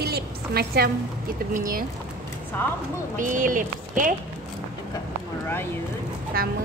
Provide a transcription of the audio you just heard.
Philips macam kita punya. Sama macam Philips, okay? Dekat rumah Ryan. Sama.